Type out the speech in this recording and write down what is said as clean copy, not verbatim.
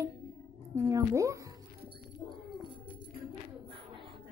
Regardez.